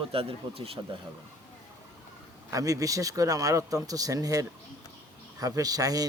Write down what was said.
তাদের প্রতি সদয় হবেন। আমি বিশেষ করে আমার অত্যন্ত স্নেহের হাফেজ শাহীন।